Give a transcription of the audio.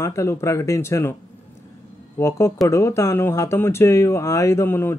మాటలు ప్రకటించెను. ఒక్కొక్కడు తాను హతము చేయు ఆయుధమును.